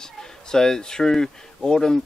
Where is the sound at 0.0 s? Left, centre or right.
Left.